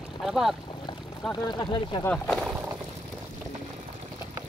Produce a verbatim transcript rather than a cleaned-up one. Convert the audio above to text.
আরাফাত, কাকড়া কাকড়া দিচ্ছ।